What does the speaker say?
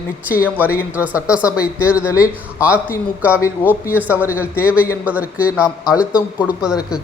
நிச்சயம் வருகின்ற சட்டசபை தேர்தலில் அதிமுகவில் ஓபிஎஸ் அவர்கள் தேவை என்பதற்கு நாம் அழுத்தம் கொடுப்பதற்கு.